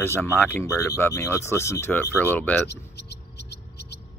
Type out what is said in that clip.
There's a mockingbird above me. Let's listen to it for a little bit.